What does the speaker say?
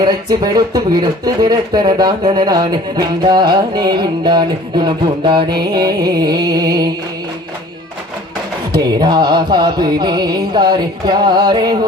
നിറച്ച് പെരുത്ത് വിരത്ത് തിരത്തനദാനനാനെ വിണ്ടാനേ വിണ്ടാനെ ഗുണം പൂണ്ടാനേ. तेरा ख्वाब में प्यारे।